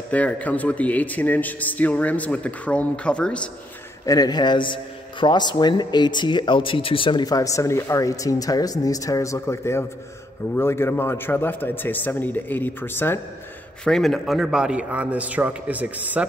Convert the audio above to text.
There, it comes with the 18-inch steel rims with the chrome covers, and it has Crosswind AT LT 275 70 R18 tires, and these tires look like they have a really good amount of tread left. I'd say 70 to 80%. Frame and underbody on this truck is exceptional.